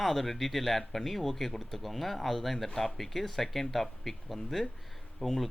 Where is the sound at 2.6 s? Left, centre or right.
Centre.